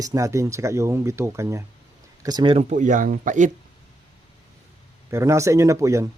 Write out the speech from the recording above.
Natin, tsaka yung bituka niya. Kasi meron po yang pait. Pero nasa inyo na po yan.